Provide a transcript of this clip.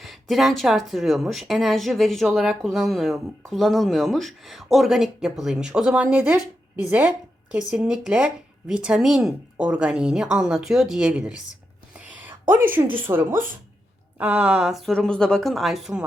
Direnç artırıyormuş. Enerji verici olarak kullanılmıyormuş. Organik yapılıymış. O zaman nedir? Bize kesinlikle vitamin organiğini anlatıyor diyebiliriz. 13. sorumuz. Sorumuzda bakın Aysun var.